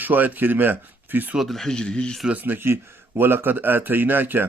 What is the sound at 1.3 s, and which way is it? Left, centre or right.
Speech, centre.